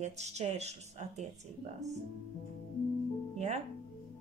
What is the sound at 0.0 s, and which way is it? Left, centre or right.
Speech, right.